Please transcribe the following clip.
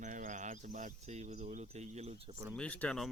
હાથ બાત છે એ બધું ઓલું થઈ ગયેલું છે, પણ મિષ્ટાનો.